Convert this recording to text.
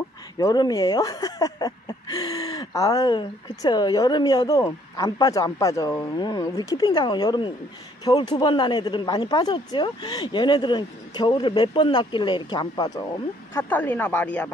여름이에요? 아유, 그쵸. 여름이어도 안 빠져, 안 빠져. 우리 키핑장은 여름, 겨울 두 번 난 애들은 많이 빠졌죠? 얘네들은 겨울을 몇 번 났길래 이렇게 안 빠져. 카탈리나 마리아.